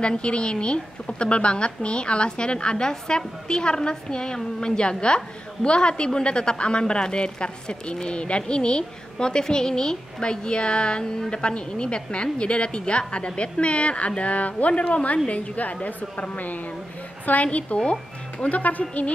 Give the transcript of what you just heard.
Dan kirinya ini cukup tebal banget nih alasnya, dan ada safety harnessnya yang menjaga buah hati bunda tetap aman berada di car seat ini. Dan ini motifnya, ini bagian depannya ini Batman. Jadi ada tiga, ada Batman, ada Wonder Woman, dan juga ada Superman. Selain itu, untuk car seat ini